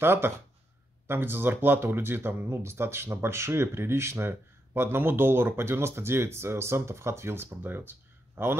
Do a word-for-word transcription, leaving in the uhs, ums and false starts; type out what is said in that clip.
Штатах, там, где зарплаты у людей там, ну, достаточно большие, приличные, по одному доллару, по девяносто девять центов Hot Wheels продается. А у